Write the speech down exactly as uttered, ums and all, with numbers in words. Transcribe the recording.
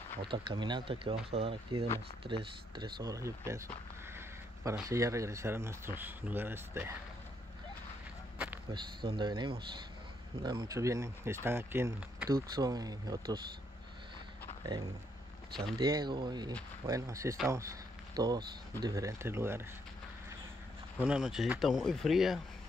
Otra caminata que vamos a dar aquí de unas tres, tres horas, yo pienso, para así ya regresar a nuestros lugares de, pues, donde venimos. Muchos vienen, están aquí en Tucson y otros en San Diego, y bueno, así estamos todos en diferentes lugares. Una nochecita muy fría.